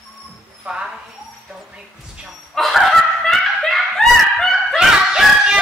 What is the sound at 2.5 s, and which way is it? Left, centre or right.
Speech, centre.